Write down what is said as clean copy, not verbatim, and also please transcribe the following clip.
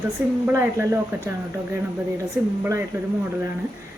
ഇത് സിമ്പിളായിട്ടുള്ള ലോക്കറ്റാണ് കേട്ടോ. ഗണപതിയുടെ സിമ്പിളായിട്ടുള്ളൊരു മോഡലാണ്.